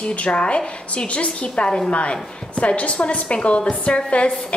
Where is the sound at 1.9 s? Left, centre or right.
Left.